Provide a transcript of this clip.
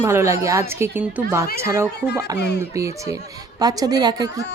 ভালো লাগে। আজকে কিন্তু বাচ্চারাও খুব আনন্দ পেয়েছে। বাচ্চাদের একাকিত্ব।